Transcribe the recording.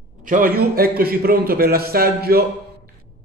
Ciao You, eccoci pronto per l'assaggio.